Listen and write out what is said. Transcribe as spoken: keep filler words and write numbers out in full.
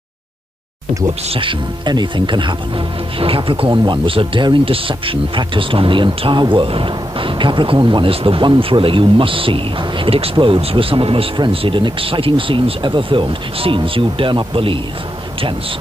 To obsession, anything can happen. Capricorn One was a daring deception practiced on the entire world. Capricorn One is the one thriller you must see. It explodes with some of the most frenzied and exciting scenes ever filmed, scenes you dare not believe. Tense,